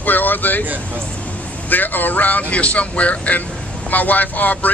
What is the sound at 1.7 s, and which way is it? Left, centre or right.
Speech, left.